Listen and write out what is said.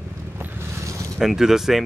And do the same